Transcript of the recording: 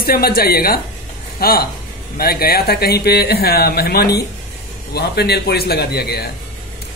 पे मत जाइएगा। हाँ, मैं गया था कहीं पे मेहमानी, वहां पे नेल पॉलिश लगा दिया गया है।